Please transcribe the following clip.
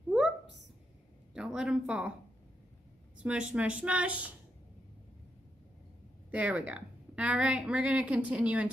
Whoops. Don't let them fall. Smush, smush, smush. There we go. All right, we're gonna continue.